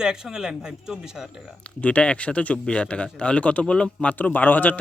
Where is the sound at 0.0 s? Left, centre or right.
Right.